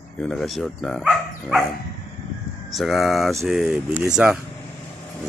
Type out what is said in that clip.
Yung naka-short na. Ayan. Saka si Bilisa.